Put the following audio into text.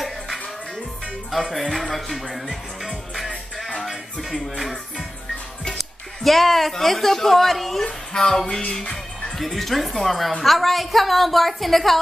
Okay, and what about you, Brandon? Alright, tequila it is. Yes, it's a party. How we get these drinks going around here. All right, come on, bartender.